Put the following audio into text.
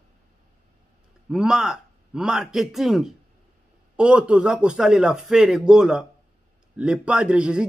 Marketing oyo toza kosalela Ferre Gola, le Padre Jésus.